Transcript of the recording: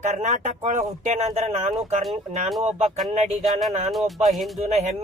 ಕರ್ನಾಟಕ ಒಳಗೆ ಹುಟ್ಟೇನಂದ್ರ ನಾನು ಒಬ್ಬ ಕನ್ನಡಿಗನ, ನಾನು ಒಬ್ಬ ಹಿಂದೂನ ಹೆಮ್ಮೆ.